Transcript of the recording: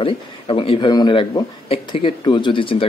পারি এবং এইভাবে মনে রাখবো। 1 থেকে 2 যদি চিন্তা।